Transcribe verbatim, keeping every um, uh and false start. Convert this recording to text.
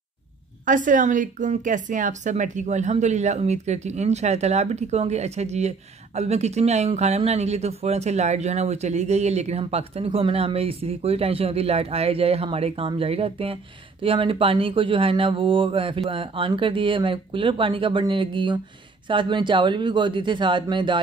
अस्सलाम वालेकुम, कैसे हैं आप सब? मैं ठीक हूँ अल्हम्दुलिल्लाह। उम्मीद करती हूँ इंशाअल्लाह ताला आप भी ठीक होंगे। अच्छा जी, अभी मैं किचन में आई हूँ खाना बनाने के लिए, तो फ़ौरन से लाइट जो है ना वो चली गई है। लेकिन हम पाकिस्तानी को ना हमें इसी की कोई टेंशन होती, लाइट आए जाए हमारे काम जारी रहते हैं। तो यह मैंने पानी को जो है ना वो ऑन कर दिया, मैं कूलर पानी का भरने लगी हूँ। साथ मैंने चावल भी भिगो दिए थे, साथ में दाल।